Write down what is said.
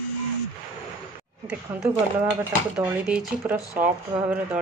ଦେଖନ୍ତୁ, ଭଲ ଭାବରେ ତାକୁ ଦଳି ଦେଇଛି, ପୁରା ସଫ୍ଟ ଭାବରେ ଦଳି।